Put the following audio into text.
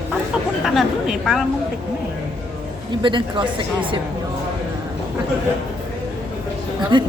Parang papunta na dun eh. Parang muntik na eh. Di ba nag-cross sa isip niyo na